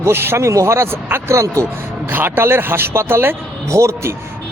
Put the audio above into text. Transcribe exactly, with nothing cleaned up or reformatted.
গোস্বামী মহারাজ আক্রান্ত, ঘাটালের হাসপাতালে ভর্তি।